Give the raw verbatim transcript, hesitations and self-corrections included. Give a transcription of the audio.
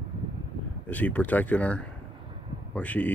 Is he protecting her while she